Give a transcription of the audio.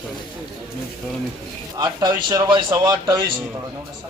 2800 रुपये, 28.25.